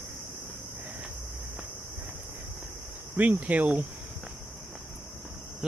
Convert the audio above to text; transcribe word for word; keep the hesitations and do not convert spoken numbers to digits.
วิ่งเทรล